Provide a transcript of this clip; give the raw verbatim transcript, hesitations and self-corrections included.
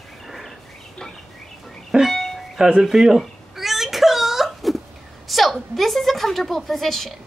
How's it feel? Really cool! So, this is a comfortable position.